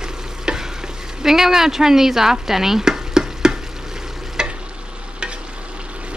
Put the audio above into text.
I think I'm gonna turn these off, Denny.